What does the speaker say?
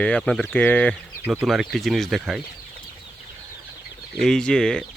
আপনাদেরকে নতুন আরেকটি জিনিস দেখাই। এই যে।